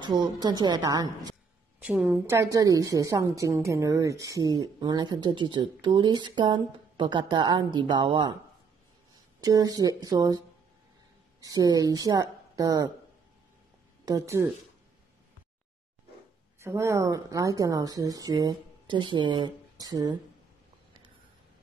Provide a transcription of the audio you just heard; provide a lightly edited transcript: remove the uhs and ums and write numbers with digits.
出正确的答案。请在这里写上今天的日期。我们来看这句子：Tuliskan perkataan di bawah，就是写以下的字。小朋友来跟老师学这些词。